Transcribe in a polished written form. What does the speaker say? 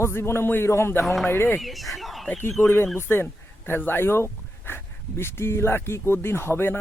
জীবনে মুই এরকম দেখং নাই রে। তাই কি করবেন বুঝছেন? তাই যাই হোক, বৃষ্টি ইলা কি কদিন হবে না।